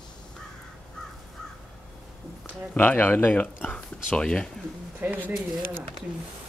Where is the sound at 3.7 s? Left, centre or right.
Centre.